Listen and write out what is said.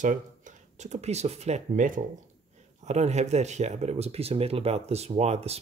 So I took a piece of flat metal. I don't have that here, but it was a piece of metal about this wide, this